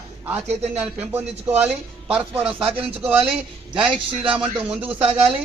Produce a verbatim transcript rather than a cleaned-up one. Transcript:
ఆ చైతన్యాన్ని పెంపొందించుకోవాలి, పరస్పరం సహకరించుకోవాలి. జై శ్రీరామ్ అంటూ ముందుకు సాగాలి.